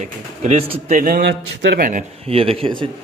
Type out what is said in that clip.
Christ तेरे ना छितर पहने, ये देखिए इसे।